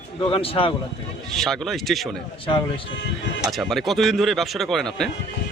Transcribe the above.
দোকান শাহগোলা থেকে। সাগোলা স্টেশনে। শাহগোলা স্টেশন। আচ্ছা, মানে কতদিন ধরে ব্যবসাটা করেন আপনি?